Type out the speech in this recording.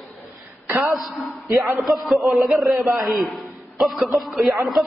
Kaas yani qofka oo laga reebaahi qofka yani qof.